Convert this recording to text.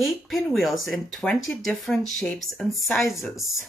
8 pinwheels in 20 different shapes and sizes.